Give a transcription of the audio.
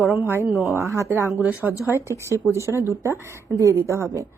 গরম হয়, হাতের আঙ্গুলে সহ্য হয়, ঠিক সেই পজিশনে দুধটা দিয়ে দিতে হবে।